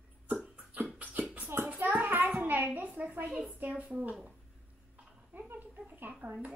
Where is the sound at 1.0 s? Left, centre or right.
Right.